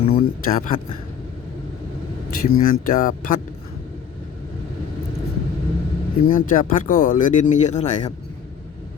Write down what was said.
นู้นจ่าพัด ทีมงานจ่าพัด ทีมงานจ่าพัดก็เหลือดินไม่เยอะเท่าไหร่ครับ